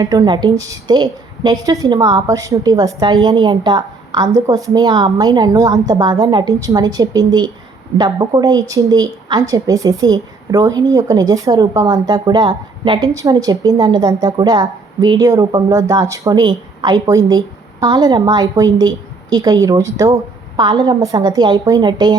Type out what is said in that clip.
నటించితే next cinema opportunity వస్తాయి అని అంట. అందుకోసమే ఆ అమ్మాయి నన్ను అంత బాగా నటించమని చెప్పింది, డబ్బు కూడా ఇచ్చింది అని చెప్పేసేసి రోహిణి యొక్క నిజస్వరూపం అంతా కూడా నటించమని చెప్పింది అన్నదంతా కూడా వీడియో రూపంలో దాచుకొని అయిపోయింది. పాలరమ్మ అయిపోయింది. ఇక ఈ రోజుతో పాలరమ్మ సంగతి అయిపోయినట్టే.